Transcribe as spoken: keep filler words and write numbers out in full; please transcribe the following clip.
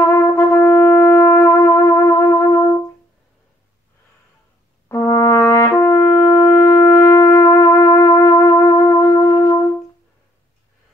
(no speech)